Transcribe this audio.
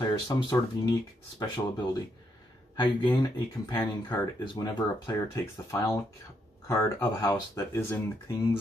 Player some sort of unique special ability. How you gain a companion card is whenever a player takes the final card of a house that is in the king's